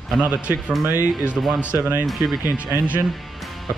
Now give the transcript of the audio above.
Another tick from me is the 117 cubic inch engine. A